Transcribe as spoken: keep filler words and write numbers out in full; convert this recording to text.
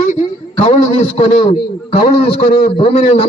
కౌలు తీసుకొని కౌలు తీసుకొని భూమిని.